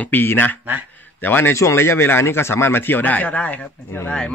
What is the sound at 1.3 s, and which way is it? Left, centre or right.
A man's voice, centre.